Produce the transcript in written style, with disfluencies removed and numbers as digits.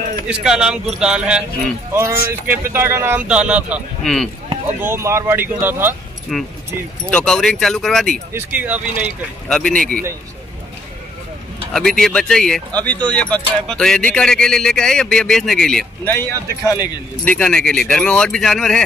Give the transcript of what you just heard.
इसका नाम गुरदान है और इसके पिता का नाम दाना था और वो मारवाड़ी घोड़ा था। जी। तो कवरिंग चालू करवा दी? इसकी अभी नहीं करी। अभी नहीं की? नहीं। अभी तो ये बच्चा ही है। अभी तो ये बच्चा है। तो ये दिखाने के लिए लेके आए या बेचने के लिए? नहीं, अब दिखाने के लिए। दिखाने के लिए। घर में और भी जानवर है?